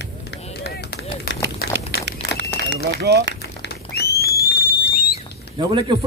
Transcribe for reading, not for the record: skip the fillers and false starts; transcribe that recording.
Nou wil ek jou